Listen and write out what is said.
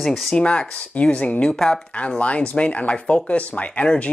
Using Semax, using Noopept and Lion's Mane, and my focus, my energy,